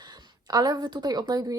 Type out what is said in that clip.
Ale Wy tutaj odnajdujecie